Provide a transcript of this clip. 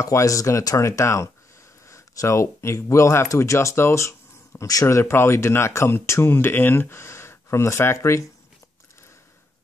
Clockwise is going to turn it down. So you will have to adjust those. I'm sure they probably did not come tuned in from the factory.